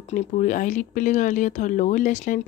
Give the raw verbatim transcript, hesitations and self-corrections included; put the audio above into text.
अपनी पूरी आईलिड पे लगा लिया था और lower lash line.